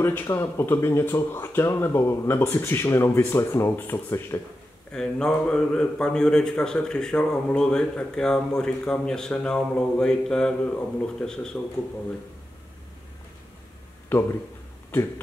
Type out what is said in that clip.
Jurečka po tobě něco chtěl, nebo si přišel jenom vyslechnout, co chceš ty? No, pan Jurečka se přišel omluvit, tak já mu říkám, mě se neomlouvejte, omluvte se Soukupovi. Dobrý.